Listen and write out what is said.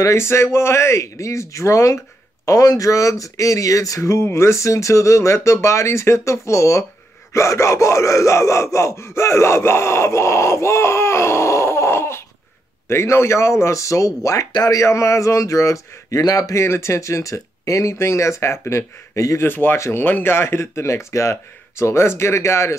They say, well, hey, these drunk, on drugs idiots who listen to the let the bodies hit the floor. Let the bodies hit the floor. They know y'all are so whacked out of y'all minds on drugs, you're not paying attention to anything that's happening, and you're just watching one guy hit it the next guy. So let's get a guy to